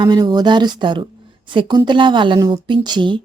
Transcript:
ఆమెను ఓదారుస్తారు. శకుంతల వాళ్ళను ఒప్పించి.